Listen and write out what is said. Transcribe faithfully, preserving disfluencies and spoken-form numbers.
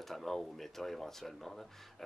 Notamment au méta éventuellement, là.